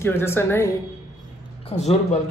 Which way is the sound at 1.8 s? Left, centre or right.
Left.